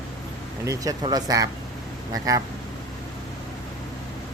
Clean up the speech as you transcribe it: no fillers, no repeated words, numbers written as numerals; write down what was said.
อันนี้เช็ดโทรศัพท์นะครับ